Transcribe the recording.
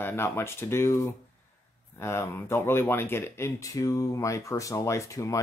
Not much to do. Don't really want to get into my personal life too much.